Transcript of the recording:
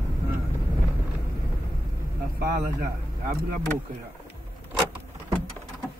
Ah. Já fala já. Abre a boca já.